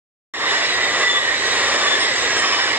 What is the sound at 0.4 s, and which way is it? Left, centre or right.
Train, right.